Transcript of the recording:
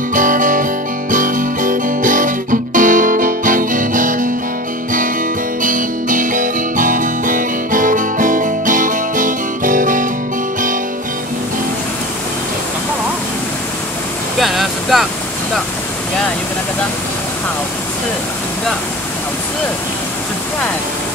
Kan lah, sedap, sedap. Ya, you kena kata 好吃。 Sedap. 好吃。 Sedap.